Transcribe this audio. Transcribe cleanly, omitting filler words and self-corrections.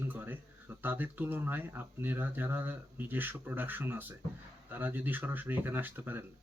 করে। তো তাদের তুলনায় আপনারা যারা নিজস্ব প্রোডাকশন আছে তারা যদি সরাসরি এখানে আসতে পারেন।